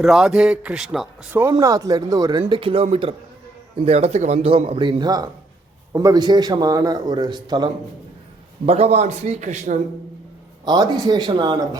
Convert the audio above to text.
ராதே கிருஷ்ணா. சோம்நாத்ல இருந்து ஒரு 2 கிலோமீட்டர் இந்த இடத்துக்கு வந்தோம் அப்படின்னா ரொம்ப விசேஷமான ஒரு ஸ்தலம். பகவான் ஸ்ரீகிருஷ்ணன் ஆதிசேஷனான.